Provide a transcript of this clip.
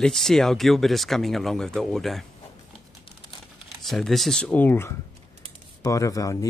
Let's see how Gilbert is coming along with the order. So this is all part of our new.